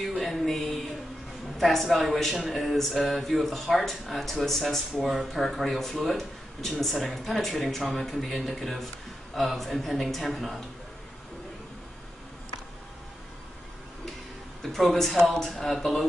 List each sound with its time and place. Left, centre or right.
0.2 s a sound: centre
1.6 s speech: centre
5.0 s speech: centre
5.5 s speech: centre
14.6 s speech: centre